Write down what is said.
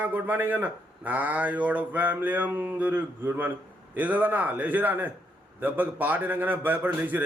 Good morning అన్న. నా యోడ family అందరు గుడ్ మార్నింగ్. ఏదన్నా లేచిరానే దెబ్బకి పాటినాకనే భయపడి లేచిరా.